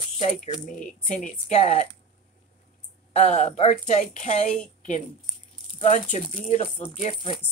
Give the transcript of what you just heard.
Shaker mix, and it's got a birthday cake and a bunch of beautiful different